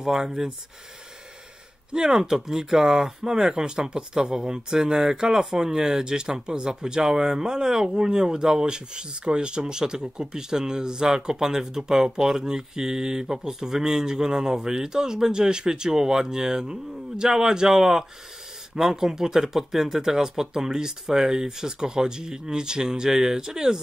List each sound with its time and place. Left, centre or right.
0.0 s speech: centre
1.9 s speech: centre